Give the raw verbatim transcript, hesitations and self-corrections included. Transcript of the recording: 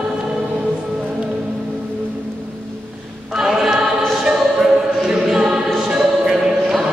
I got a sugar, you got a sugar.